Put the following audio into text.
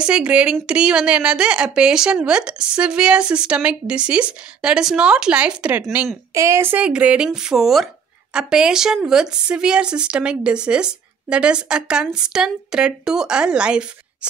ASA grading 3 வந்து என்னது? A patient with severe systemic disease that is not life threatening. ASA grading 4, a patient with severe systemic disease that is a constant threat to a life.